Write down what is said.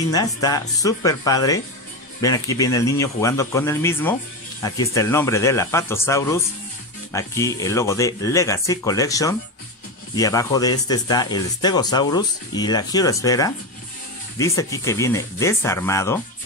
Está súper padre. Ven, aquí viene el niño jugando con el mismo. Aquí está el nombre de la Apatosaurus. Aquí el logo de Legacy Collection. Y abajo de este está el Stegosaurus y la Giroesfera. Dice aquí que viene desarmado.